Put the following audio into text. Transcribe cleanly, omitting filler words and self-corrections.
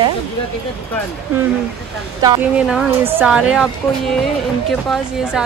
है। तो देखेंगे ना ये सारे आपको, ये इनके पास ये सारे।